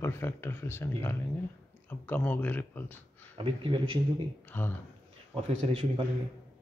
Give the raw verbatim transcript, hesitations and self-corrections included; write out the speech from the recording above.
Ripple factor फिर से निकालेंगे। अब कम हो गए रिपल्स। अब इनकी वैल्यू चेंज हो गई। हाँ। और फिर से रेशियो निकालेंगे।